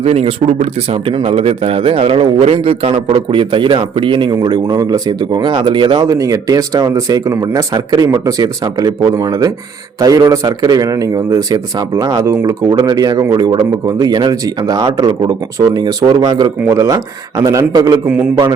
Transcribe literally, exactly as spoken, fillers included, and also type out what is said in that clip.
நீங்கள் சூடுபடுத்தி சாப்பிட்டீங்கன்னா நல்லதே தராது. அதனால் உறைந்து காணப்படக்கூடிய தயிரை அப்படியே நீங்கள் உங்களுடைய உணவுகளை சேர்த்துக்கோங்க. அதில் ஏதாவது நீங்கள் டேஸ்ட்டாக வந்து சேர்க்கணும் அப்படின்னா சர்க்கரை மட்டும் சேர்த்து சாப்பிட்டாலே போதுமானது. தயிரோட சர்க்கரை வேணால் நீங்கள் வந்து சேர்த்து சாப்பிடலாம். அது உங்களுக்கு உடனடியாக உங்களுடைய உடம்புக்கு வந்து எனர்ஜி, அந்த ஆற்றலை கொடுக்கும். ஸோ நீங்கள் சோர்வாக இருக்கும் போதெல்லாம் அந்த நண்பகலுக்கு முன்பான